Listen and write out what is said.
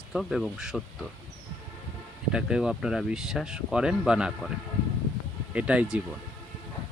বাস্তব এবং সত্য। এটাকেও আপনারা বিশ্বাস করেন বা না করেন, এটাই জীবন।